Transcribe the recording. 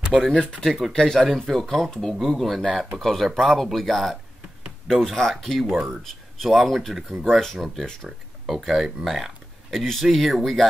But in this particular case, I didn't feel comfortable Googling that because they probably got those hot keywords. So I went to the congressional district, okay, map. And you see here we got